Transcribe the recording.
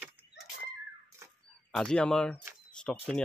আজি আমাৰ ষ্টকখিনি।